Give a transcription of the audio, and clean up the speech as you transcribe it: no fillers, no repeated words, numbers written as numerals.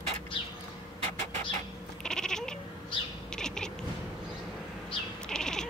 (no speech)